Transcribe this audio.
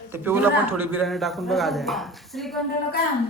ते पिऊला पण थोडी बिर्याणी टाकून बघ आधी. श्रीखंडाला काय आणलं?